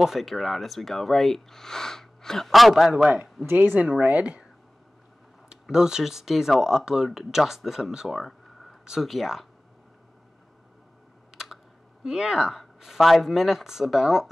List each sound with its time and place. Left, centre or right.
0.0 s speech: centre
3.4 s speech: right
5.5 s speech: centre
11.3 s speech: centre